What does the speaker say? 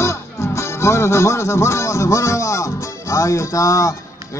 Se fueron, se fueron, se fueron, se fueron. Ahí está.